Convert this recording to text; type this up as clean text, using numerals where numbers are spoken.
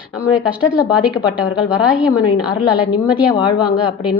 நம்மளுடைய கஷ்டத்தில் பாதிக்கப்பட்டவர்கள் வராகி அம்மனின் அருளால் நிம்மதியாக வாழ்வாங்க அப்படின்னு.